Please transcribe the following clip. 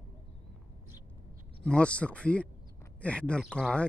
نوثق فيه إحدى القاعات.